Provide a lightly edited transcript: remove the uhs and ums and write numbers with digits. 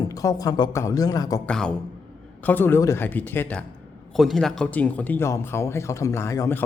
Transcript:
ข้อความเก่าๆ เรื่องราวเก่าๆ เขาจะรู้ว่า The High Priestess อะคนที่รักเขาจริง คนที่ยอมเขาให้เขาทำร้ายยอมให้เขา